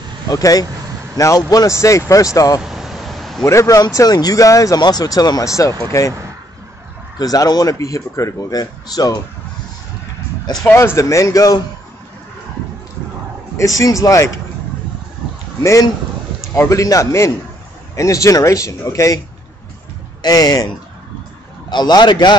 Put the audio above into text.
Okay? Now, I want to say, first off, whatever I'm telling you guys, I'm also telling myself, okay? Because I don't want to be hypocritical, okay? So, as far as the men go, it seems like men are really not men in this generation, okay? And a lot of guys